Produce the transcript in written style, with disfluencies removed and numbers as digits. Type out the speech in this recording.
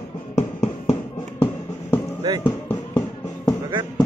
Dei. Makan.